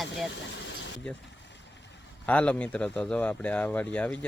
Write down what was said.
હાલો મિત્રો, તો જો આપણે આ વાડી આવી ગયા.